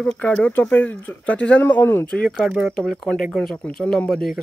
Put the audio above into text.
यो card हो, तपाईँ जतिजना पनि आउनुहुन्छ यो कार्डबाट तपाईँले कन्ट्याक्ट गर्न सक्नुहुन्छ, नम्बर दिएको।